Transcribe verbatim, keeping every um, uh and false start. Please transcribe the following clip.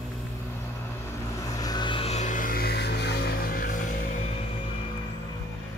(no speech)